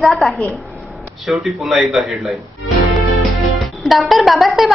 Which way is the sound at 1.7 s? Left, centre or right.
Centre.